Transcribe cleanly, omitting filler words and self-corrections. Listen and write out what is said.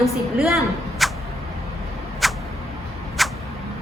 10 เรื่อง